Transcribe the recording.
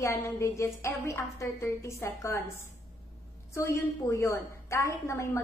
Yan ng digits every after 30 seconds. So, yun po yun. Kahit na may